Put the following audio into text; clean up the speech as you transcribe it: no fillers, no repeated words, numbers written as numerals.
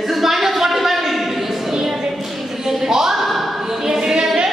This is minus 45 degree और 300।